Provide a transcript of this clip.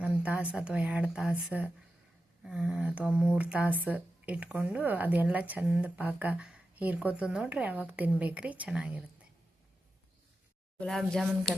1 ತಾಸು ಅಥವಾ 2 ತಾಸು ಅಥವಾ 3 ತಾಸು ಇಟ್ಕೊಂಡು ಅದೆಲ್ಲ ಚಂದ ಪಾಕ ಹೀರ್ಕೋತದ ನೋಡ್ರಿ, ಅವಾಗ ತಿನ್ಬೇಕ್ರಿ, ಚೆನ್ನಾಗಿರುತ್ತೆ. ಗುಲಾಬ್ ಜಾಮೂನ್.